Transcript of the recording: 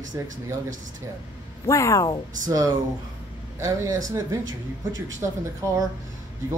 6, and the youngest is 10. Wow. So, I mean, it's an adventure. You put your stuff in the car, you go.